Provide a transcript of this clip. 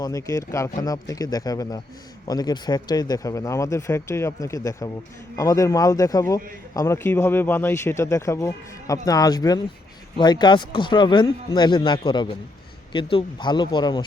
অনেকের কারখানা আপনাকে দেখাবে না, অনেকের ফ্যাক্টরি দেখাবে না। আমাদের ফ্যাক্টরি আপনাকে দেখাবো, আমাদের মাল দেখাবো, আমরা কিভাবে বানাই সেটা দেখাবো। আপনি আসবেন ভাই, কাজ করাবেন নাইলে না করাবেন, কিন্তু ভালো পরামর্শ।